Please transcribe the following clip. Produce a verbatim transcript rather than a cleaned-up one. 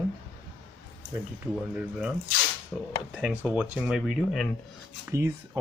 twenty-two hundred grams. So thanks for watching my video, and please.